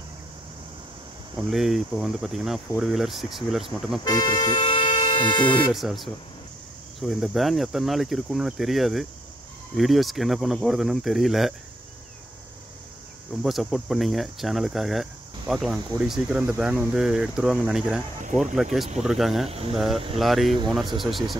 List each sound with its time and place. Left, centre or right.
1.5 s speech: centre
4.0 s speech: left
5.7 s speech: centre
13.4 s speech: centre
16.4 s speech: right
16.9 s speech: centre